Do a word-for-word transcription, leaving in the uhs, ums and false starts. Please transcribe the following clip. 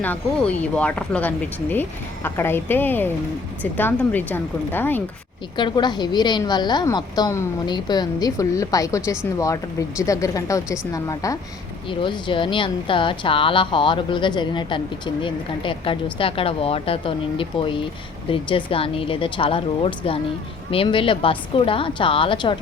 నాకు ఈ water flow కనిపించింది. అక్కడైతే సిద్ధాంతం బ్రిడ్జ్ అనుకుంటా. ఇంకా ఇక్కడ కూడా హెవీ రెయిన్ వల్ల మొత్తం మునిగిపోయి ఉంది. ఫుల్ పైకి వచ్చేసింది వాటర్, బ్రిడ్జ్ దగ్గర కంటే వచ్చేసింది అనమాట. ఈరోజు జర్నీ అంతా చాలా హారబుల్గా జరిగినట్టు అనిపించింది. ఎందుకంటే ఎక్కడ చూస్తే అక్కడ వాటర్తో నిండిపోయి బ్రిడ్జెస్ కానీ లేదా చాలా రోడ్స్ కానీ, మేము వెళ్ళే బస్ కూడా చాలా చోట్ల.